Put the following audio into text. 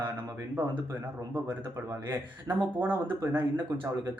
நம்ம வெண்பா வந்து பார்த்தீங்கன்னா ரொம்ப வருத்தப்படுவாளே. நம்ம போனா வந்து பார்த்தீங்கன்னா இன்னும் கொஞ்சம் அவளுக்கு.